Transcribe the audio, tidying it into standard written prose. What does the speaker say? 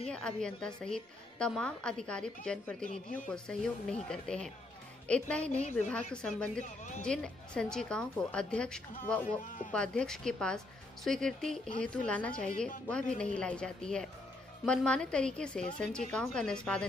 अभियंता सहित तमाम अधिकारी जनप्रतिनिधियों को सहयोग नहीं करते हैं। इतना ही नहीं, विभाग से संबंधित जिन संचिकाओं को अध्यक्ष व उपाध्यक्ष के पास स्वीकृति हेतु लाना चाहिए वह भी नहीं लाई जाती है। मनमाने तरीके से संचिकाओं का निष्पादन।